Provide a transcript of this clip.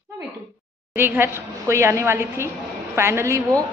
ना बेटू। मेरे घर कोई आने वाली थी, फाइनली वो।